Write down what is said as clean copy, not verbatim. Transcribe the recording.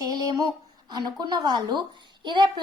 చేయలేము అనుకున్న వాళ్ళు ఇదే.